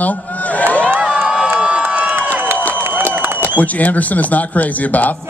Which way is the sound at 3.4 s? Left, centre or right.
Left.